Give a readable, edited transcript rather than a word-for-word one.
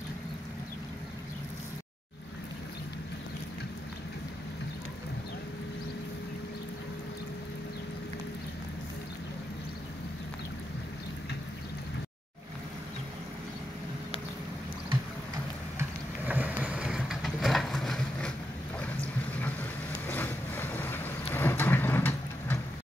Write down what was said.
(no speech)